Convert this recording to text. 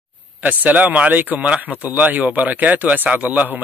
السلام عليكم ورحمة الله وبركاته، أسعد الله.